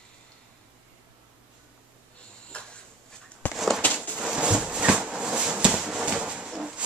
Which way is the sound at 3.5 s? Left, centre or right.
Centre.